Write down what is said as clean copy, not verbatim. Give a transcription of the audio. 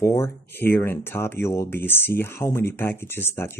Here in top you will be see how many packages that